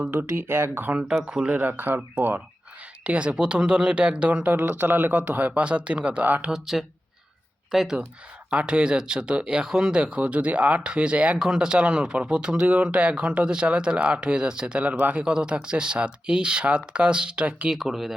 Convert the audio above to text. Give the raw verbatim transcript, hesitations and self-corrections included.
দুটি এক ঘন্টা খুলে রাখার পর, ঠিক আছে, প্রথম দলনিটা এক ঘন্টা চালালে কত হয়? পাঁচ আর তিন কত? আট হচ্ছে, তাই তো? আট হয়ে যাচ্ছে। তো এখন দেখো, যদি আট হয়ে যায় এক ঘন্টা চালানোর পর, প্রথম দুই ঘন্টা এক ঘন্টা যদি চালায় তাহলে আট হয়ে যাচ্ছে, তাহলে আর বাকি কত থাকছে? সাত। এই সাত কাজটা কে করবে? দেখো।